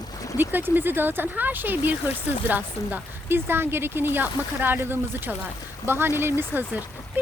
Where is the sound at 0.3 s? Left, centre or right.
Right.